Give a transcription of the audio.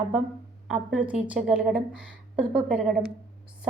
లాభం, అప్పులు తీర్చగలగడం, పొదుపు పెరగడం.